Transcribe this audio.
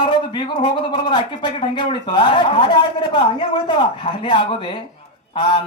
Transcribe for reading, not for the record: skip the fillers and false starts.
ಬರೋದು, ಬೀಗರು ಹೋಗೋದು ಬರೋದ್ರ ಅಕ್ಕಿ ಪ್ಯಾಕೆಟ್ ಹಂಗೆ ಉಳಿತದ? ಖಾಲಿ ಆಯ್ತರಿಪ್ಪ, ಹಂಗೆ ಉಳಿತಾವ. ಖಾಲಿ ಆಗೋದೆ. ಆ.